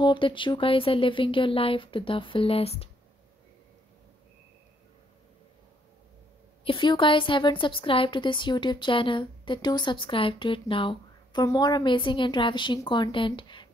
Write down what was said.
Hope that you guys are living your life to the fullest. If you guys haven't subscribed to this YouTube channel, then do subscribe to it now for more amazing and ravishing content.